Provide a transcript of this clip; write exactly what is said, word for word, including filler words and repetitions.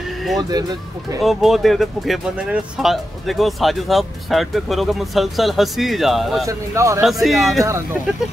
बहुत देर से भुखे। वो बहुत देर से भुखे बंदे ने। देखो साजिद साहब साइड पे खड़े होकर मुसलसल हंसी जा रहा है। शर्मिंदा हो रहा है हंसी।